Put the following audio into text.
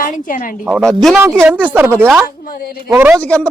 అవునా? దినంకి ఎంత ఇస్తారు పెద్దయా? ఒక రోజుకి ఎంత?